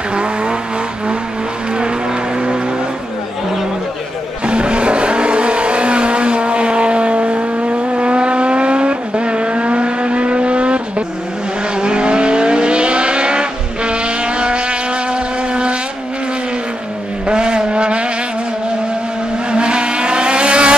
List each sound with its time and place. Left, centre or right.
0.1 s vehicle: right
4.5 s vehicle: right
17.3 s vehicle: right
19.5 s vehicle: right